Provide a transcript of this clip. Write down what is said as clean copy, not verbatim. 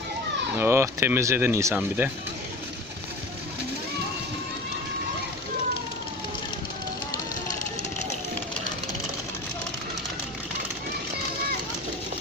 Oh, temizledi Nisan bir de.